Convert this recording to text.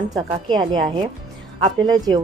चकाकी आली आहे. आपल्याला जेवढं